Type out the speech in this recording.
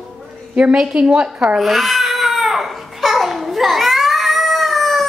You're making what, Carly?